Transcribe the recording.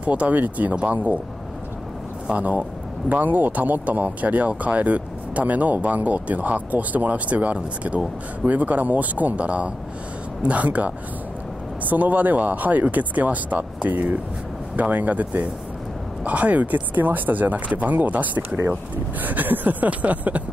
Portability の番号、番号を保ったままキャリアを変えるための番号っていうのを発行してもらう必要があるんですけど、ウェブから申し込んだら、なんか、その場では、はい、受け付けましたっていう画面が出て、はい、受け付けましたじゃなくて番号を出してくれよっていう。